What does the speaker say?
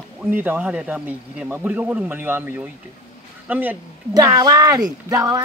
Nĩ ndawa harĩa ndamĩigire ma ngũrigagwo rĩu ma nĩ wamĩoire. Na mĩa Ndawa rĩ, ndawa.